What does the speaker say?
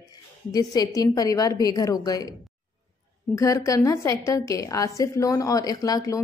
जिससे 3 परिवार बेघर हो गए। घर करना सेक्टर के आसिफ लोन और इखलाक लोन।